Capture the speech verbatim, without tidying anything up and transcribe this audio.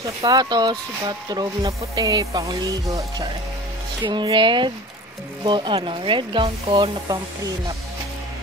Sapatos, bathrobe na puti, pangligo, char. Tapos yung red, bo, ano, red gown ko na pang prenup.